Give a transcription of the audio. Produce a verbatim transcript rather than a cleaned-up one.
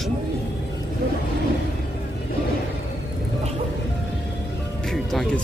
Putain, qu'est-ce